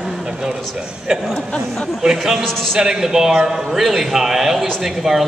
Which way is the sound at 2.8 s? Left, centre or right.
Centre.